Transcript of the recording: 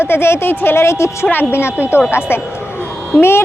যে তুই ছেলের কিচ্ছু রাখবি না তুই তোর কাছে। মেয়ের।